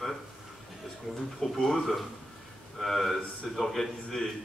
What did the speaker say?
Et ce qu'on vous propose, c'est d'organiser.